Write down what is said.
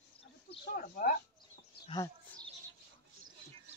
अब तू छोड़ बा। हाँ।